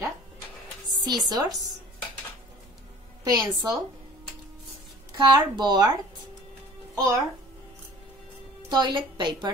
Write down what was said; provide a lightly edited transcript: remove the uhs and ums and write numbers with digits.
Scissors, pencil, cardboard or toilet paper.